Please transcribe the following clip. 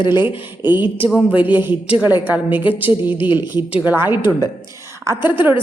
ഏറ്റവും വലിയ ഹിറ്റുകളേക്കാൾ മികച്ച രീതിയിൽ ഹിറ്റുകളായിട്ടുണ്ട്. അത്തരത്തിലൊരു.